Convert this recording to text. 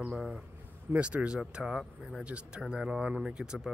misters up top, and I just turn that on when it gets above